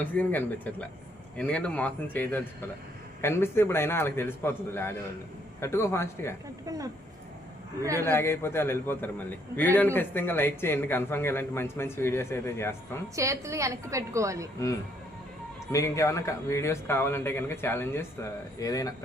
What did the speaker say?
Screen కనిపించట్లే, ఎందుకంటే మోసం చేయదలుచుకోలే. కనిపిస్తే ఇప్పుడు అయినా వాళ్ళకి తెలిసిపోతుంది ఆడేవాళ్ళు. కట్టుకో ఫాస్ట్గా. కట్టుకున్నా. వీడియో లాగ్ అయిపోతే వాళ్ళు వెళ్ళిపోతారు మళ్ళీ. వీడియోని ఖచ్చితంగా లైక్ చేయండి. కన్ఫర్మ్గా ఇలాంటి మంచి మంచి వీడియోస్ అయితే చేస్తాం. చేతులు వెనక్కి పెట్టుకోవాలి. మీకు ఇంకేమైనా వీడియోస్ కావాలంటే కనుక ఛాలెంజెస్ ఏదైనా.